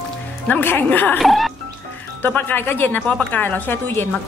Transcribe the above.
น้ำแข็งค่ะ ตัวปลากรายก็เย็นนะเพราะปลากรายเราแช่ตู้เย็นมา